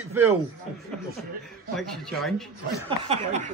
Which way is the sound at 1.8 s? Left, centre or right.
Centre.